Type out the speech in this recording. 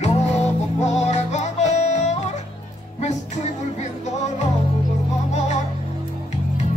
Loco por tu amor, me estoy volviendo loco por tu amor.